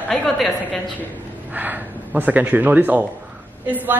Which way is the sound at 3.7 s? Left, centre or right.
Right.